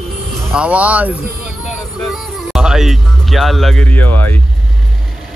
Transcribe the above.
आवाज भाई क्या लग रही है भाई।